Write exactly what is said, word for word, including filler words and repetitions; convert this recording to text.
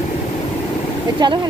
Echarlos el